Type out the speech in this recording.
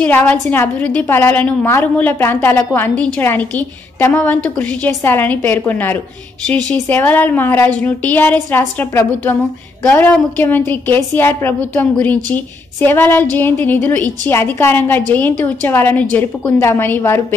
రావాల్సిన అభివృద్ధి ఫలాలను మారుమూల ప్రాంతాలకు అందించడానికి తమ వంతు కృషి చేస్తారని పేర్కొన్నారు. శ్రీ శ్రీ సేవాలాల్ మహారాజ్ను టీఆర్ఎస్ రాష్ట్ర ప్రభుత్వము, గౌరవ ముఖ్యమంత్రి కేసీఆర్ ప్రభుత్వం గురించి సేవాలాల్ జయంతి నిధులు ఇచ్చి అధికారంగా జయంతి ఉత్సవాలను జరుపుకుందామని వారు.